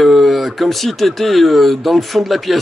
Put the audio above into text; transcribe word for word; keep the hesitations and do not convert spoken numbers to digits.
Euh, comme si tu étais euh, dans le fond de la pièce.